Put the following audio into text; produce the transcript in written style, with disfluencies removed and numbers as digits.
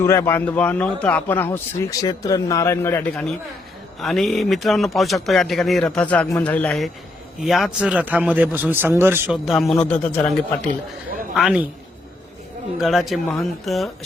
शिवराय बांधवांनो, तर आपण आहोत श्री क्षेत्र नारायणगड या ठिकाणी आणि मित्रांनो, पाहू शकतो या ठिकाणी रथाचं आगमन झालेलं आहे. याच रथामध्ये बसून संघर्ष योद्धा मनोजदादा जरांगे पाटील आणि गडाचे महंत.